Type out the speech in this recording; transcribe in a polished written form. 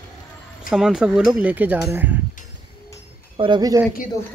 सामान सब वो लोग लेके जा रहे हैं। और अभी जो है कि दोस्तों।